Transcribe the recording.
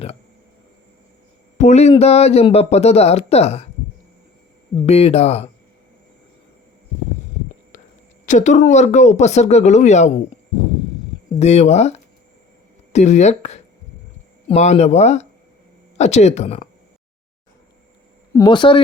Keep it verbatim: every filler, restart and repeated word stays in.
ಪುಳಿಂದ ಎಂಬ ಪದದ ಅರ್ಥ ಬೇಡ. ಚತುರ್ವರ್ಗ ಉಪಸರ್ಗಗಳು ಯಾವುವು? ದೇವ, ತಿರ್ಯಕ್, ಮಾನವ, ಅಚೇತನ. ಮೊಸರಿನ.